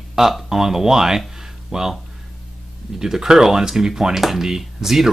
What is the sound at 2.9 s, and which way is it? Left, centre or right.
Speech, centre.